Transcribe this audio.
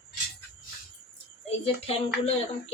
এই যে ঠ্যাংগুলো এরকম।